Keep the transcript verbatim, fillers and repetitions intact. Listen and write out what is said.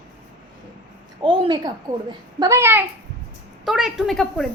ও makeup করবে। বাবাই আয়, তোরা একটু মেকআপ করে।